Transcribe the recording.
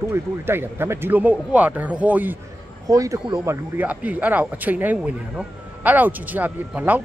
တိုးတွေတိုးတွေတိုက်တာပဲ။ဒါပေမဲ့ဒီလိုမဟုတ်အခုကဟောကြီးဟောကြီးတစ်ခုလုံးမှာလူတွေကအပြည့်အဲ့ဒါကိုအချိန်တိုင်းဝင်နေတာနော်။အဲ့ဒါကိုကြည့်ချပြဘလောက်။